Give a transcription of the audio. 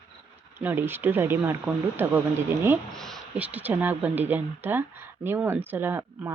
ನೋಡಿ, ಇಷ್ಟು ರೆಡಿ ಮಾಡಿಕೊಂಡು ತಗೊಬಂದಿದ್ದೀನಿ. ಎಷ್ಟು ಚೆನ್ನಾಗಿ ಬಂದಿದೆ ಅಂತ ನೀವು ಒಂದು ಸಲ.